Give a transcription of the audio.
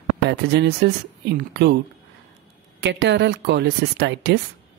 Pathogenesis include catarrhal cholecystitis,